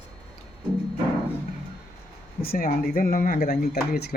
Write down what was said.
அந்த இது இன்னுமே அங்கே தள்ளி வச்சுக்கலாம்.